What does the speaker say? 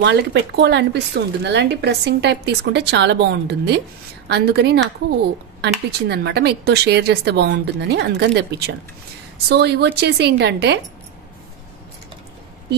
వాళ్ళకి పెట్టుకోవాలనిపిస్తూ ఉంటుంది. అలాంటి ప్రెస్సింగ్ టైప్ తీసుకుంటే చాలా బాగుంటుంది. అందుకని నాకు అనిపించింది అనమాట మీతో షేర్ చేస్తే బాగుంటుందని, అందుకని తెప్పించాను. సో ఇవి వచ్చేసి ఏంటంటే